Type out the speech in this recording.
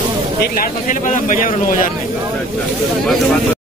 एक लाट फसेल पास बढ़िया 9,000 में। अच्छा।